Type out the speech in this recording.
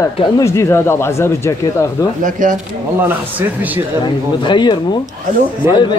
كأنه جديد هذا أبو عزاب الجاكيت اخذه. لك والله أنا حسيت بشيء غريب. يعني متغير مو؟ حلو.